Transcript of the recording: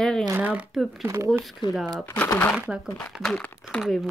Et elle est un peu plus grosse que la précédente, là, comme vous pouvez voir.